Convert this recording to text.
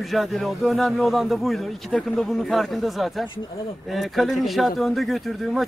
Mücadele oldu. Önemli olan da buydu. İki takım da bunun farkında zaten. Kalem İnşaat önde götürdüğü maç.